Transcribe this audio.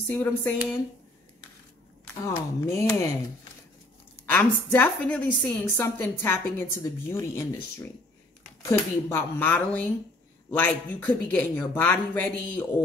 See what I'm saying? Oh, man. I'm definitely seeing something tapping into the beauty industry. Could be about modeling. Like you could be getting your body ready.